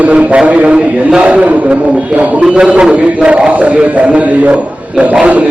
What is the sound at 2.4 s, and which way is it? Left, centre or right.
A man's voice, right.